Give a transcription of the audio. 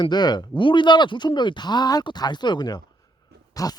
근데 우리나라 조촌병이 다 할 거 다 했어요. 그냥 다.